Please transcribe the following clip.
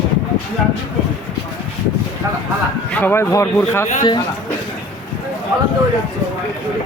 সবাই ভরপুর খাচ্ছে।